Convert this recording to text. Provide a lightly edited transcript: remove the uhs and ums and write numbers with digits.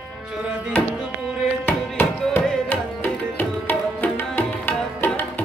চোরা দিন দুপুরে চুরি করে রাত দিলে তো কথা নাই। ডাকাত।